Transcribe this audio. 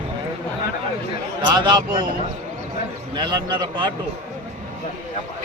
దాదాపు నెలన్నర పాటు.